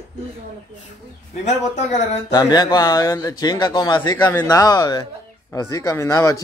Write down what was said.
Primer botón que le reventó. También cuando chinga como así caminaba, ve. Así caminaba.